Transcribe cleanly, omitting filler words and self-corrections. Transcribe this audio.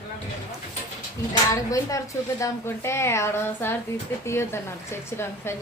ఇంకా ఆడికి పోయిన తర్వాత చూపిద్దాం అనుకుంటే ఆడోసారి తీస్తే తీయొద్దన్నారు చర్చిలో, అందుకని.